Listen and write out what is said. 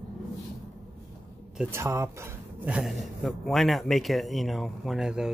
The top, but why not make it, you know, one of those.